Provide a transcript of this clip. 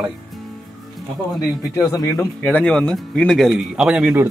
കളയും. അപ്പോൾ എന്ത് ചെയ്യും, പിറ്റേ ദിവസം വീണ്ടും ഇഴഞ്ഞ് വന്ന് വീണ്ടും കയറി ഇരിക്കും. അപ്പോൾ ഞാൻ വീണ്ടും എടുത്ത്.